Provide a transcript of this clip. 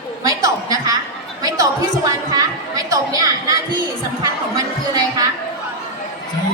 ไม้ตบนะคะ ไม้ตบพี่สุวรรณคะไม้ตบเนี่ยหน้าที่สำคัญของมันคืออะไรคะ